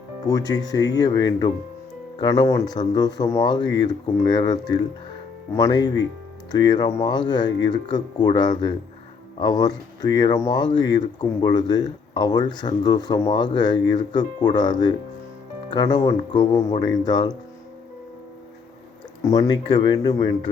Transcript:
பூஜை செய்ய வேண்டும். கணவன் சந்தோஷமாக இருக்கும் நேரத்தில் மனைவி துயரமாக இருக்கக்கூடாது. அவர் துயரமாக இருக்கும் பொழுது அவள் சந்தோஷமாக இருக்கக்கூடாது. கணவன் கோபமடைந்தால் மன்னிக்க வேண்டும் என்று.